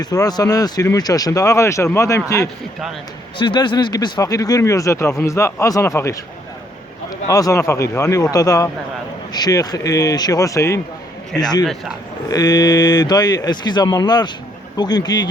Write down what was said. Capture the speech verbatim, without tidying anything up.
Sorarsanız yirmi üç yaşında. Arkadaşlar, madem ki Hepsi tanıdım. Siz dersiniz ki biz fakiri görmüyoruz etrafımızda. Al sana fakir. Al sana fakir. Hani ortada Şeyh e, Şeyh Hüseyin bizi e, dayı eski zamanlar bugünkü.